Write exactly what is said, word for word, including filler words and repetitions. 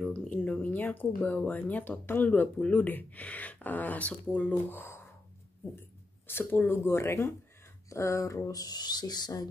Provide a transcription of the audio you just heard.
Indomienya aku bawanya total dua puluh deh. Uh, sepuluh, sepuluh goreng, terus sisanya.